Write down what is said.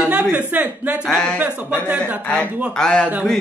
99% supported that I'm the one. I agree.